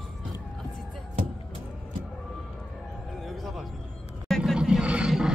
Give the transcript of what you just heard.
아, 진짜? 여기 서봐.